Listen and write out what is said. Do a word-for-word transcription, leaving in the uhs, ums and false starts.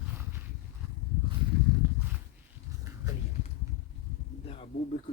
Блін. Да, був би.